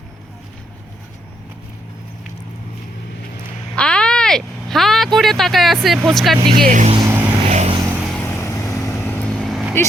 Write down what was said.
আয়, হা করে তাকায় আছে ফোচকার দিকে।